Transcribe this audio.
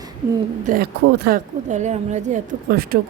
দেখো থাকো, তাহলে আমরা যে এত কষ্ট।